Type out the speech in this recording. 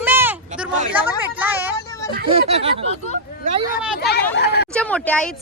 दुर्मम्मीला पण भेटला आहे. आमच्या मोठ्या आई.